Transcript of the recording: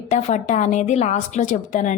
ఫట్టా అనేది లాస్ట్లో చెప్తానండి.